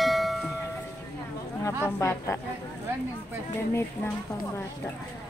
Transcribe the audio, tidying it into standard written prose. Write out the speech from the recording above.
Mga pambata. Damit ng pambata.